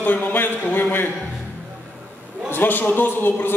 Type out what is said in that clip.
Той момент, коли ми, з вашого дозволу,